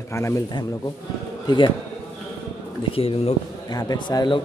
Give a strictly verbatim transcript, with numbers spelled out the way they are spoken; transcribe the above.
खाना मिलता है हम लोग को, ठीक है। देखिए हम लोग यहाँ पे सारे लोग।